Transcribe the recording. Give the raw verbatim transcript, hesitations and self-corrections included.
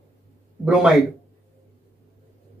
Bromide.